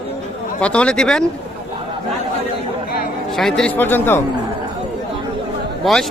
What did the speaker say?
কত হলে দিবেন? 37 পর্যন্ত। বয়স?